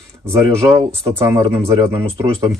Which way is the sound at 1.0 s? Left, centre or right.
Centre.